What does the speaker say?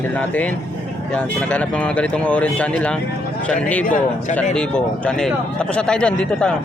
Natin. Yan, sa naghanap ng mga ganitong orange channel ha. 1,000, 1,000 channel. Tapos na tayo dyan, dito tayo.